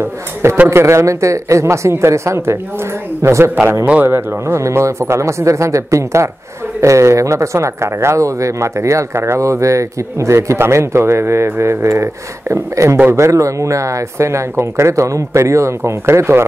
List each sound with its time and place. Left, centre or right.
0.0 s speech: right
4.0 s speech: right